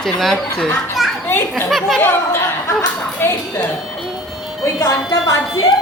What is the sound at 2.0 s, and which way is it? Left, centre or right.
Speech, left.